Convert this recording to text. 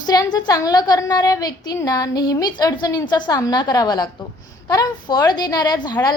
दुसऱ्यांचं चांगलं करणाऱ्या व्यक्तींना नेहमीच अडचणींचा सामना करावा लागतो, कारण फळ देणाऱ्या झाडाला.